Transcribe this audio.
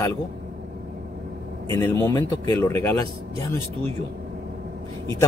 Algo, en el momento que lo regalas ya no es tuyo. Y